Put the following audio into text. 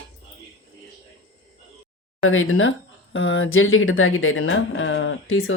ಇವಾಗ ಇದನ್ನು ಜಲ್ದಿ ಹಿಡಿದಾಗಿದೆ. ಇದನ್ನು ಟೀ.